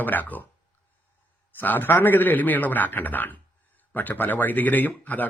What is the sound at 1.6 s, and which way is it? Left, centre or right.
A man's voice, left.